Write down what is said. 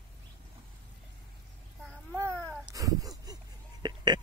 Mama.